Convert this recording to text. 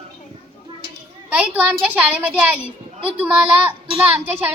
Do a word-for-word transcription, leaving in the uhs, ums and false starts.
ताई, तू आमच्या शाळेमध्ये आलीस तर तुम्हाला तुला आमच्या शाळे.